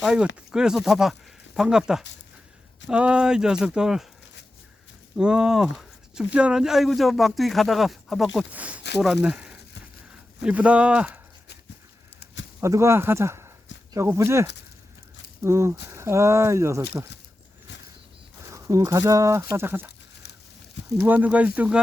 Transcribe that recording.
아이고, 그래서 더 반갑다. 아, 이 녀석들. 춥지 않았니? 아이고, 저 막둥이 가다가 한 바퀴 돌았네. 이쁘다. 아두가 가자. 배고프지? 응. 아, 이 녀석들. 응, 가자, 가자, 가자. 누가 누가 1등가?